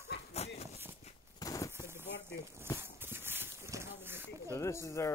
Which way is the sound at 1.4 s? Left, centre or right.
Centre.